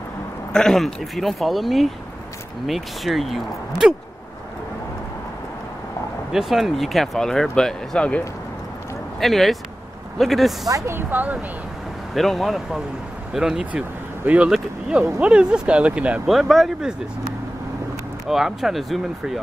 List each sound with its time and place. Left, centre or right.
0.5 s speech: centre
6.3 s speech: centre
9.2 s speech: centre
11.0 s speech: right
12.1 s speech: centre
16.3 s speech: centre
18.2 s speech: centre